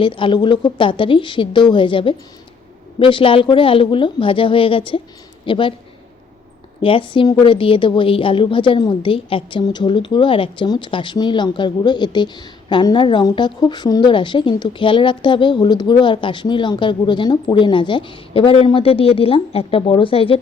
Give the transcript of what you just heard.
আলুগুলো খুব তাড়াতাড়ি সিদ্ধও হয়ে যাবে। বেশ লাল করে আলুগুলো ভাজা হয়ে গেছে। এবার গ্যাস সিম করে দিয়ে দেবো এই আলু ভাজার মধ্যেই 1 চামচ হলুদ গুঁড়ো আর 1 চামচ কাশ্মীরি লঙ্কার গুঁড়ো। এতে রান্নার রঙটা খুব সুন্দর আসে, কিন্তু খেয়াল রাখতে হবে হলুদ গুঁড়ো আর কাশ্মীরি লঙ্কার গুঁড়ো যেন পুড়ে না যায়। এবার এর মধ্যে দিয়ে দিলাম একটা বড় সাইজের।